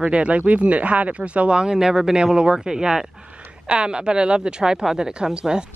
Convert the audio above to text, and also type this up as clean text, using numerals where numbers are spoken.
Did. Like, we've had it for so long and never been able to work it yet. But I love the tripod that it comes with.